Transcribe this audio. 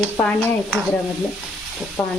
हे पाणी आहे खोबऱ्यामधलं, ते पाणी.